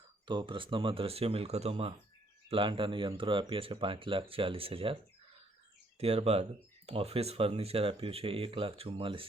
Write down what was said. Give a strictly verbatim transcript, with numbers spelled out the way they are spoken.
તો પ્રશ્નમાં દ્રશ્ય મિલકતોમાં પ્લાન્ટ અને યંત્રો આપ્યા છે પાંચ લાખ ચાલીસ હજાર. ત્યારબાદ ઓફિસ ફર્નિચર આપ્યું છે એક લાખ ચુમ્માલીસ.